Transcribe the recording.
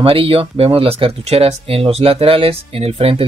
Amarillo. Vemos las cartucheras en los laterales, en el frente.